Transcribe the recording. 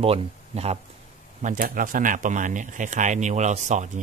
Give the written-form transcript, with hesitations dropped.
บนนะครับ มันจะลักษณะประมาณนี้คล้ายๆ นิ้วเราสอดอย่าง